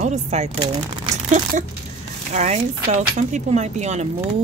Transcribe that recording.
Motorcycle. All right, so some people might be on a move.